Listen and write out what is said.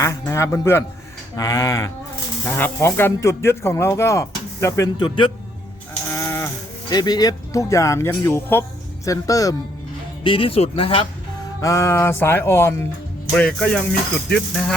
นะครับเพื่อนๆนะครับพร้อมกันจุดยึดของเราก็จะเป็นจุดยึดABS ทุกอย่างยังอยู่ครบ center ดีที่สุดนะครับ สายอ่อนเบรกก็ยังมีจุดยึดนะฮะ